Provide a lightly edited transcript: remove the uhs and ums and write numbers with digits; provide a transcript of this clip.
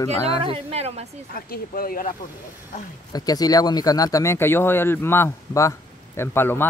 Que el oro es el mero macizo. Aquí sí puedo llorar por mí. Es que así le hago en mi canal también, que yo soy el más, va, empalomado.